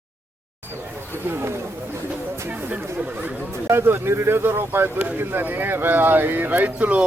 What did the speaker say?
నిరుడేదో రూపాయి దొరికిందని ఈ రైతులు.